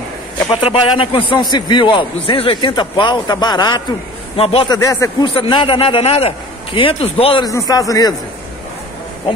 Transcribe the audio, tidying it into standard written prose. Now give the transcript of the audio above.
É pra trabalhar na construção civil, ó. 280 pau, tá barato. Uma bota dessa custa nada, nada, nada. 500 dólares nos Estados Unidos. Vamos.